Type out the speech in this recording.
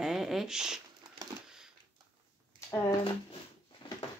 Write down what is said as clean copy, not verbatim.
Ish.